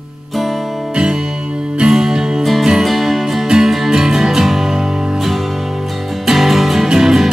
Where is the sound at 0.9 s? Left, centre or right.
Centre.